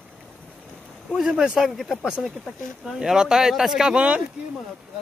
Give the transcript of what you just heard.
Pois é, mas essa água que tá passando aqui tá aqui. Ela tá escavando. Aqui, mano.